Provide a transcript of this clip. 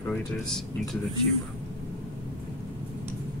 Microliters into the tube.